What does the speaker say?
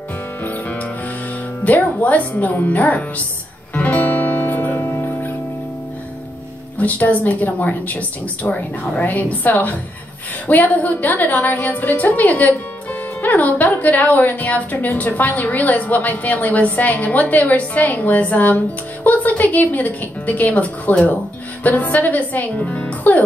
There was no nurse. Which does make it a more interesting story now, right? So we have a whodunit on our hands, but it took me a good, I don't know, about a good hour in the afternoon to finally realize what my family was saying. And what they were saying was, well, it's like they gave me the game of Clue. But instead of it saying Clue,